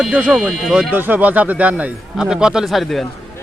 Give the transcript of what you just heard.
1400 বলছে। 1400 বলছে, আপনি দেন নাই। আপনি কত হলে ছাড়ি দেবেন?